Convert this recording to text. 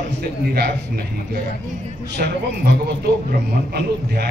से निराश नहीं गया। सर्वम भगवतो ब्रह्मन अनुध्याय।